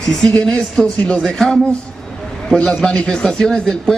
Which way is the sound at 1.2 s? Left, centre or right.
Centre.